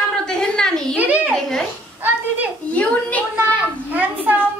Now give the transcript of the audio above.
राम्रो देखेन नानी, युनिक देखे है। दिदी, युनिक, ह्यान्डसम।